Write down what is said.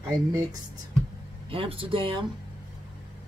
I mixed Amsterdam.